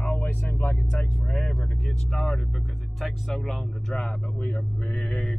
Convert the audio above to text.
Always seems like it takes forever to get started because it takes so long to dry, but we are very